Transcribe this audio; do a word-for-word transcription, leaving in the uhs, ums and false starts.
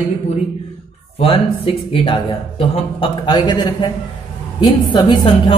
पूरी one six eight आ गया। तो हम अब आगे क्या दे रखा है, इन सभी संख्याओं।